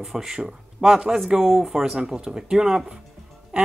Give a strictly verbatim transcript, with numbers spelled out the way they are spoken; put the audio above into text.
For sure. But let's go, for example, to the QNAP.